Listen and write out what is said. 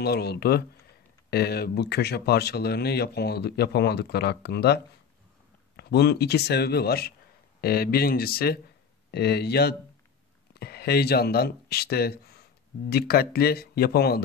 Oldu. Bu köşe parçalarını yapamadıkları hakkında. Bunun iki sebebi var. Birincisi ya heyecandan işte dikkatli yapamadık.